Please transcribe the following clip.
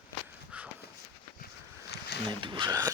Що не дуже.